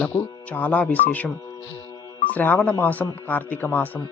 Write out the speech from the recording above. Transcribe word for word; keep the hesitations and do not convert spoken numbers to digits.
చాలా విశేషం. శ్రావణ మాసం, కార్తీక మాసం.